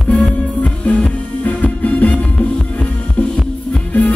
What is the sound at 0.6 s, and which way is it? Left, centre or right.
Music, left.